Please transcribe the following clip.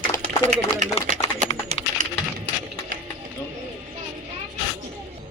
ఇక్కడ చూడండి.